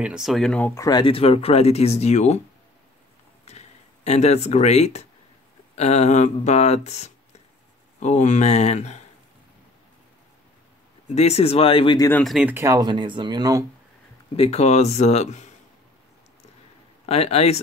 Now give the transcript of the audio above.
So, you know, credit where credit is due. And that's great. But, oh man. This is why we didn't need Calvinism, you know? Because I